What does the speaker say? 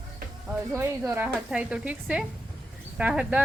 હવે જોઈ, જો રાહત થાય તો ઠીક છે. રાહત.